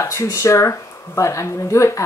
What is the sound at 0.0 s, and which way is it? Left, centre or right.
Speech, left.